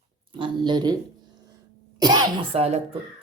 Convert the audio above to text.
നല്ലൊരു മസാല.